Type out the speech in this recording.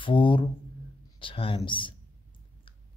4 times.